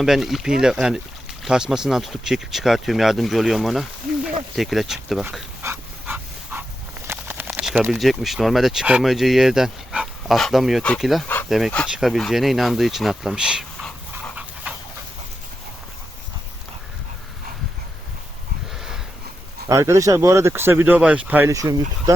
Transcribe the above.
Ben ipiyle yani tasmasından tutup çekip çıkartıyorum, yardımcı oluyorum ona. Tekile çıktı bak. Çıkabilecekmiş. Normalde çıkamayacağı yerden atlamıyor Tekila. Demek ki çıkabileceğine inandığı için atlamış. Arkadaşlar bu arada kısa video paylaşıyorum YouTube'da.